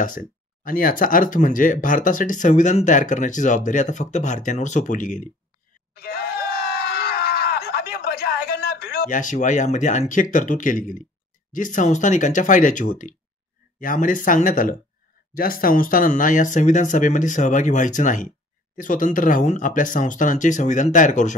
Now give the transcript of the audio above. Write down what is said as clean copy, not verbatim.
असेल. आणि याचा अर्थ म्हणजे भारतासाठी संविधान तयार करण्याची जबाबदारी आता फक्त भारतीयांवर सोपवली गेली. याशिवाय यामध्ये आणखी एक तरतूद केली गेली जी संस्थानिकांच्या फायद्याची होती. यामध्ये सांगण्यात आलं, ज्या संस्थानांना या संविधान सभेमध्ये सहभागी व्हायचं नाही ते स्वतंत्र राहून आपल्या संस्थानांचे संविधान तयार करू शकतात.